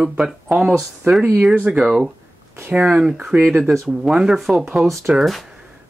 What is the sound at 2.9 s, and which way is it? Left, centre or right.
Speech, centre.